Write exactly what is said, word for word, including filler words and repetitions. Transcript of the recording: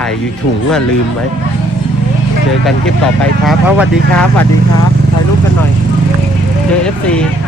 อยู่ถุงอ่ะลืมไว้ เจอกันคลิปต่อไปครับเอาสวัสดีครับสวัสดีครับถ่ายรูปกันหน่อย เจอ FC.